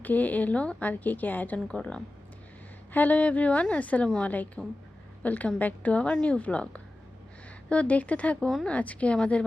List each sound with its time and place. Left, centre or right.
0.0 s a woman's voice: left
1.6 s a woman's voice: left
2.9 s a woman's voice: left